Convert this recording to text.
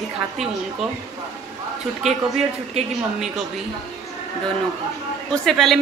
दिखाती हूँ उनको, छुटके को भी और छुटके की मम्मी को भी, दोनों को। उससे पहले।